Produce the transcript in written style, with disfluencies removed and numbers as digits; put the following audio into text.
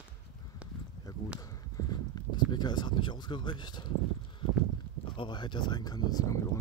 Ja gut, das BKS hat nicht ausgereicht. Aber hätte ja sein können, dass es mir um die Ohren.